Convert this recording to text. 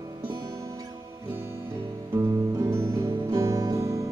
(no speech)